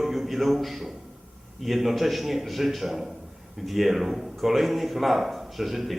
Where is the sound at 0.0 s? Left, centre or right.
Centre.